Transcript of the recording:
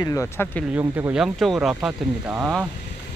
찾길로 이용되고 양쪽으로 아파트입니다.